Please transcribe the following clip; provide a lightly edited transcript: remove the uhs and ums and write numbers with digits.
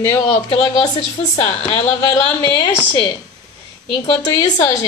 Entendeu? Ó, porque ela gosta de fuçar. Aí ela vai lá, mexe. Enquanto isso, ó, gente.